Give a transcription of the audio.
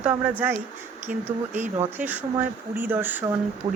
তো আমরা যাই, কিন্তু এই রথের সময় পুরী দর্শন, পুরী।